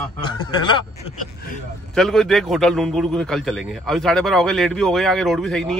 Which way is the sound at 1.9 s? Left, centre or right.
Centre.